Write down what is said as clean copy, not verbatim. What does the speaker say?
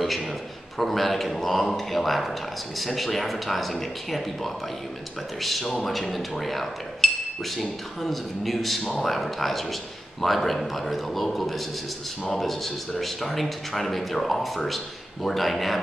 Of programmatic and long tail advertising, essentially advertising that can't be bought by humans, but there's so much inventory out there. We're seeing tons of new small advertisers, my bread and butter, the local businesses, the small businesses that are starting to try to make their offers more dynamic.